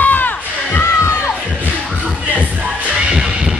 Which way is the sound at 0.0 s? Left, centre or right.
Left.